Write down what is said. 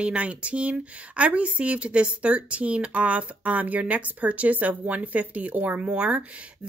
2019, I received this 13 off your next purchase of $150 or more.